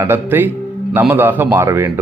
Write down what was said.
நடத்தை நமதாக மாற வேண்டும்.